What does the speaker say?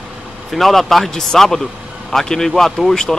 Final da tarde de sábado, aqui no Iguatu, estou